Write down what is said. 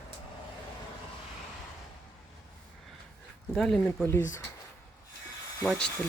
Далі не полізу. Бачите,